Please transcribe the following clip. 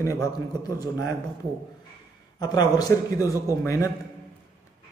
भाकन कतो जो नायक बापू अतरा वर्षेर कीदो जको मेहनत।